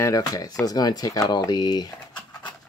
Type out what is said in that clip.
And okay, so let's go ahead and take out all the